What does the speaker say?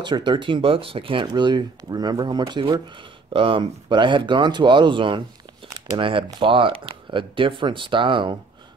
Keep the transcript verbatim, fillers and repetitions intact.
Or thirteen bucks. I can't really remember how much they were. Um, but I had gone to AutoZone and I had bought a different style.